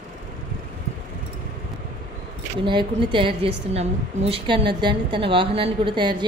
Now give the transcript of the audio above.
వినాయకుడిని తయారు చేస్తున్నాము. మూషికాన్ని నద్దాన్ని తన వాహనాన్ని కూడా తయారు.